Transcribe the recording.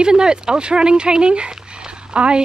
Even though it's ultrarunning training, I